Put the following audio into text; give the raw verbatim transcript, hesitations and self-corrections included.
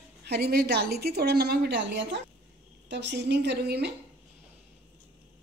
हरी मिर्च डाल ली थी, थोड़ा नमक भी डाल लिया था। तब सीजनिंग करूँगी मैं।